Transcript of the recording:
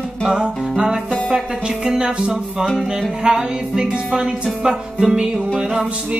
I like the fact that you can have some fun, and how you think it's funny to bother me when I'm sleeping.